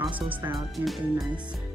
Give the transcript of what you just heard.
Also styled in a nice